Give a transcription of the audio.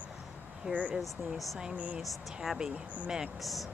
Here is the Siamese tabby mix.